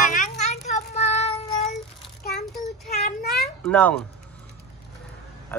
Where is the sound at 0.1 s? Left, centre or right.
Centre.